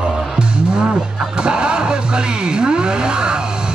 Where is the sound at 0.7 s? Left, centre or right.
Right.